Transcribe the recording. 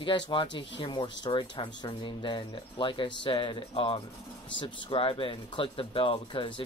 You guys want to hear more story times or anything, then, like I said, subscribe and click the bell, because if